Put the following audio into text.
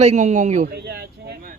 เลยงงๆอยู่